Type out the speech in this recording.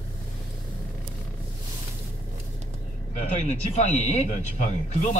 네. 붙어있는 지팡이. 네, 지팡이. 그거.